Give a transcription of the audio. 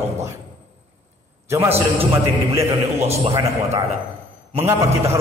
Allah. Jemaah sidang Jumat yang dimuliakan oleh Allah Subhanahu wa taala. Mengapa kita harus